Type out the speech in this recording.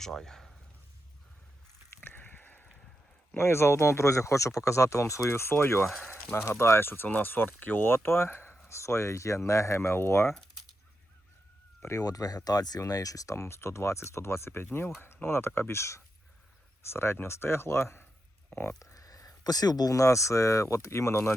Ну і заодно, друзі, хочу показати вам свою сою. Нагадаю, що це у нас сорт Кіото. Соя є не ГМО. Період вегетації в неї щось там 120-125 днів. Ну, вона така більш середньо стигла. От. Посів був у нас от іменно на